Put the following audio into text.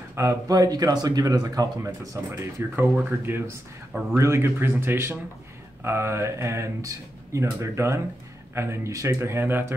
But you can also give it as a compliment to somebody. If your coworker gives a really good presentation and they're done, and then you shake their hand after.